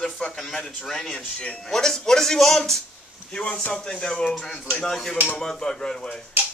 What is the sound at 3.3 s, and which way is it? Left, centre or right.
A man's voice, left.